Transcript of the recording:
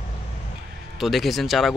তো দেখেছেন চারা।